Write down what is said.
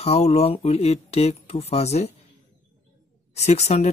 How long will it take to pass a 600